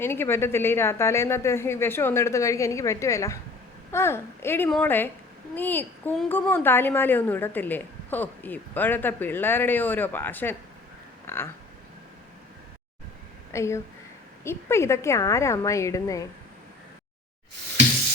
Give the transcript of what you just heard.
എനിക്ക് പറ്റത്തില്ല ഈ തലേന്നത്തെ ഈ വിഷം ഒന്നെടുത്ത് കഴിക്കാൻ എനിക്ക് പറ്റുമല്ല. ആ എടി മോളെ, നീ കുങ്കുമവും താലിമാലയും ഒന്നും ഇടത്തില്ലേ? ഹോ, ഇപ്പോഴത്തെ പിള്ളേരുടെ ഓരോ പാഷൻ. ആ അയ്യോ, ഇപ്പം ഇതൊക്കെ ആരാ അമ്മ ഇടുന്നേ?